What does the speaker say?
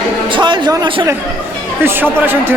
6 জন আসলে অপারেশন।